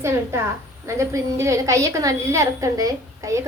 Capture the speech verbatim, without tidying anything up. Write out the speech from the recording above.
കേട്ടാ. നല്ല പ്രിന്റിൽ കൈയൊക്കെ നല്ല ഇറക്കുണ്ട്. കൈയൊക്കെ.